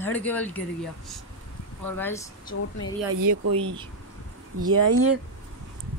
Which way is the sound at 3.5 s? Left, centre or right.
Centre.